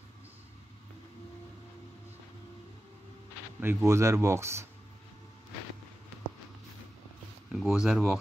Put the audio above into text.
ভাই গোজার box, গোজার box.